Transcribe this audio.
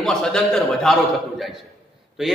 એમાં સદંતર વધારો થતો જાય છે. તો એ